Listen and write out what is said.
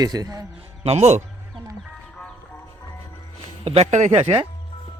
এসে নামবো, ব্যাগটা রেখে আসি। হ্যাঁ।